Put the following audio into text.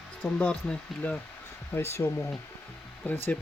Стандартний для i7. Принцип.